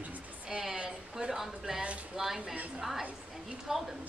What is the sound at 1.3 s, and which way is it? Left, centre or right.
A woman's voice, centre.